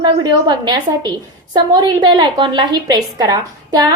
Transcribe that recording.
Video बघण्यासाठी समोरील bell आयकॉनलाही press करा. त्या.